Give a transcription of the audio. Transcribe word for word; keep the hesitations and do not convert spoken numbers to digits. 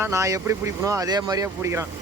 நான் எப்படி பிடிப்பனோ அதே மாதிரியே பிடிக்கிறான்.